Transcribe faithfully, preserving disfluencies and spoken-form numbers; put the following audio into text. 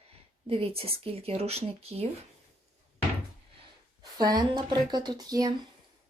Дивіться, скільки рушників. Фен, наприклад, тут є.